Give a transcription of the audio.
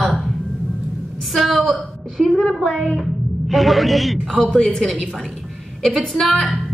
So she's gonna play, and hopefully it's gonna be funny. If it's not,